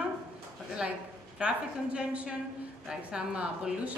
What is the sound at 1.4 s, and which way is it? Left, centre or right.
A woman's voice, centre.